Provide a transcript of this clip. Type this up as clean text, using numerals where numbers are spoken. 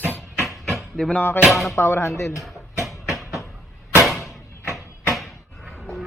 Hindi mo na kailangan ng power handle.